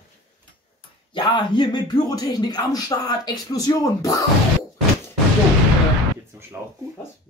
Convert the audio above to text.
Ja, hier mit Pyrotechnik am Start, Explosion. So, Geht's dem Schlauch gut? Was?